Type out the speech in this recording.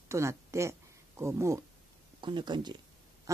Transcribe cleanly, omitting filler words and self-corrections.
となって、こうもうこんな感じ。